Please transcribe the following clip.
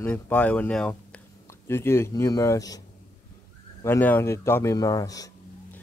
By now due to numerous renowned derby mass.